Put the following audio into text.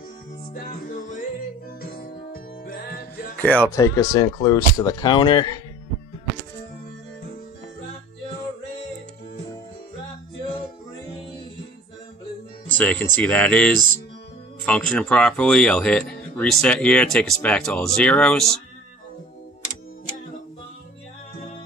Okay, I'll take us in close to the counter. So you can see that is functioning properly. I'll hit reset here, take us back to all zeros.